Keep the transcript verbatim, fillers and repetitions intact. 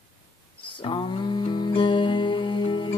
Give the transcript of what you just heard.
Someday.